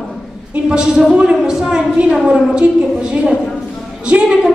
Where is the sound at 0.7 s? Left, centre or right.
Centre.